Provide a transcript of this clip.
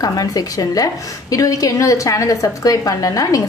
Comment செக்ஷனில். இது வரைக்கும் என்னோட சேனலை சப்ஸ்கிரைப் பண்ணலன்னா நீங்கள்